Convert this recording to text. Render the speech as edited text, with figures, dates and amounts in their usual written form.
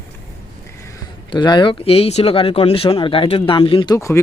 তো যাই হোক, এই ছিল গাড়ির কন্ডিশন। আর গাড়িটার দাম কিন্তু খুবই।